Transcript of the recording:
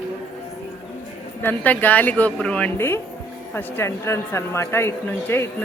ఇదంతా గాలి గోపురం అండి. ఫస్ట్ ఎంట్రన్స్ అన్నమాట. ఇటు నుంచే.